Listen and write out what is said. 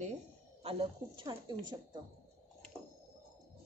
आलं खूप छान येऊ शकतं.